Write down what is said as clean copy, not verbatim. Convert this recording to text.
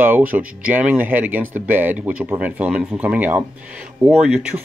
Low, so it's jamming the head against the bed, which will prevent filament from coming out, or you're too